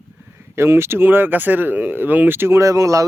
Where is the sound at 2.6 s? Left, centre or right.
Right.